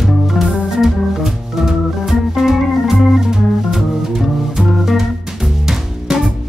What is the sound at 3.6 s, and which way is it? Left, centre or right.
Music, right.